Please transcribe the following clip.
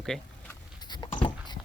Okay.